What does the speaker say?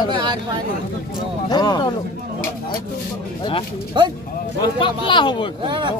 পাতলা হবো।